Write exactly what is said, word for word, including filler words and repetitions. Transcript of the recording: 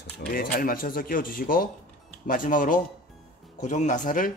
네, 잘 맞춰서 끼워주시고 마지막으로 고정 나사를.